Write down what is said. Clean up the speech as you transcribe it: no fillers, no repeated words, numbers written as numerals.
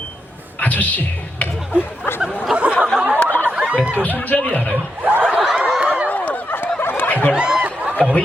아저씨, 맷돌 손잡이 알아요? 그걸 어이.